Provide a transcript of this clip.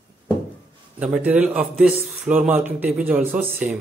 The material of this floor marking tape is also same.